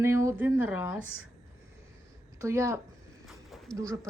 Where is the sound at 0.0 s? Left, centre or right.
Centre.